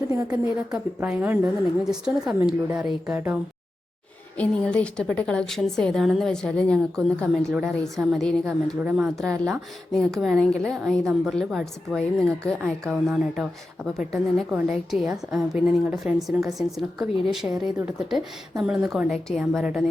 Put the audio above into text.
നിങ്ങൾക്ക് എന്തെങ്കിലുമൊക്കെ അഭിപ്രായങ്ങളുണ്ടെന്നുണ്ടെങ്കിൽ ജസ്റ്റ് ഒന്ന് കമൻറ്റിലൂടെ അറിയിക്കുക കേട്ടോ. ഇനി നിങ്ങളുടെ ഇഷ്ടപ്പെട്ട കളക്ഷൻസ് ഏതാണെന്ന് വെച്ചാൽ ഞങ്ങൾക്കൊന്ന് കമൻറ്റിലൂടെ അറിയിച്ചാൽ മതി. ഇനി കമൻറ്റിലൂടെ മാത്രമല്ല, നിങ്ങൾക്ക് വേണമെങ്കിൽ ഈ നമ്പറിൽ വാട്സപ്പ് വഴിയും നിങ്ങൾക്ക് അയക്കാവുന്നതാണ് കേട്ടോ. അപ്പോൾ പെട്ടെന്ന് തന്നെ കോൺടാക്റ്റ് ചെയ്യുക. പിന്നെ നിങ്ങളുടെ ഫ്രണ്ട്സിനും കസിൻസിനും ഒക്കെ വീഡിയോ ഷെയർ ചെയ്ത് കൊടുത്തിട്ട് നമ്മളൊന്ന് കോൺടാക്റ്റ് ചെയ്യാൻ പറയട്ടോ.